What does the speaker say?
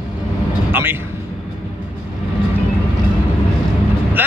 I mean,